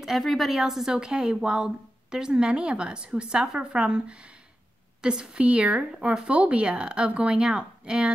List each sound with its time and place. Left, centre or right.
0.2 s a woman's voice: centre
0.9 s a woman's voice: centre
5.4 s a woman's voice: right